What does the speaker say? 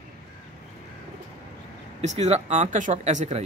इसकी ज़रा आंख का शौक ऐसे कराइए।